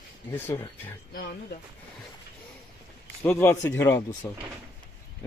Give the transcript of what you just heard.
Не 45. А, ну да. 120 градусов.